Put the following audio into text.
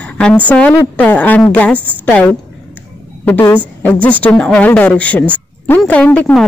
And solid and gas type, it is exist in all directions. In kinetic